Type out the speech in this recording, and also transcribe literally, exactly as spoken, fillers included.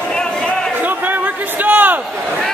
Go, Perry, work your stuff!